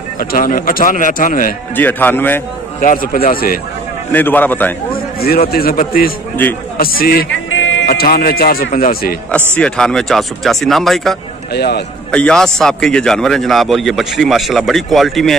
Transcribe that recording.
98 98 98। जी 98 485। नहीं दोबारा बताएं। 0332 जी 80 98 485। 80 98 485। नाम भाई का? अयाज। अयाज साहब के ये जानवर हैं जनाब। और ये बछड़ी माशाल्लाह बड़ी क्वालिटी में।